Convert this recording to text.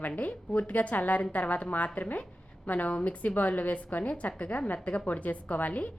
పూర్తిగా చల్లారిన తర్వాత మాత్రమే మనం మిక్సీ బౌల్లో వేసుకొని చక్కగా మెత్తగా పొడి చేసుకోవాలి.